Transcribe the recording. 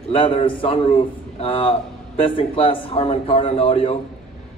Leather, sunroof, best in class Harman Kardon audio.